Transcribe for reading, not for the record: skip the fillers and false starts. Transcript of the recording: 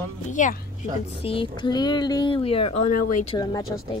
Yeah, you can see clearly we are on our way to the metro station.